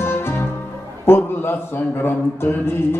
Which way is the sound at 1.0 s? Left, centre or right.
Left.